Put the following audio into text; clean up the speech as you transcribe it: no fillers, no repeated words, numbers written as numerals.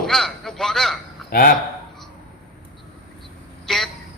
เด้อเจ้าพอเด้อ ครับ 7